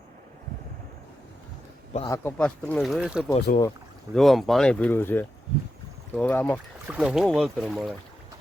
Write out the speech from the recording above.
આ કપાસ તમે જોઈ શકો છો, જો આમ પાણી ભર્યું છે. તો હવે આમાં ખેડૂતને શું વળતર મળે?